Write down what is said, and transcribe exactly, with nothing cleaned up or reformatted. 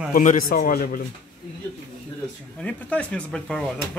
Понарисовали, блин. Они пытались меня забрать права. Да?